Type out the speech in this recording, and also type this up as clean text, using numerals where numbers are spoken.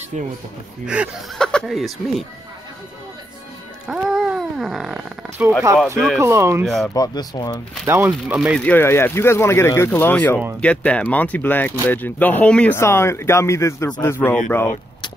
With the perfume. Hey, it's me. Full cop two colognes. Yeah, I bought this one. That one's amazing. Yo, yeah. If you guys want to get a good cologne, yo, get that. Monty Black Legend. The homie song got me this robe, bro.